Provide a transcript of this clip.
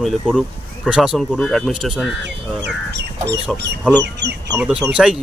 মিলে করুক, প্রশাসন করুক, অ্যাডমিনিস্ট্রেশন, তো সব ভালো, আমরা তো সব চাই।